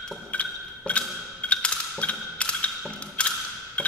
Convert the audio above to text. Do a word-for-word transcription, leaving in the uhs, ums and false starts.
(no speech)